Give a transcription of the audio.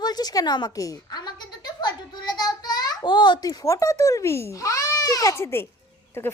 বলছিস কেন আমাকে? আমাকে দুটো ফটো তুলে দাও তো। ও, তুই ফটো তুলবি? ঠিক আছে, দে তোকে।